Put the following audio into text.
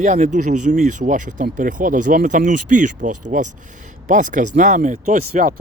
Я не дуже розуміюсь у ваших там переходах, з вами там не успієш просто. У вас Пасха з нами, то свято.